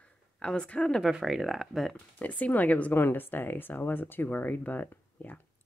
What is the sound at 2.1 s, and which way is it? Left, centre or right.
Speech, left.